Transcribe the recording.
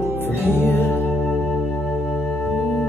From here.